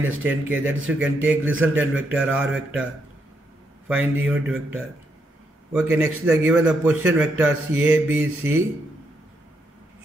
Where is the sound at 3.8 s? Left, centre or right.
Centre.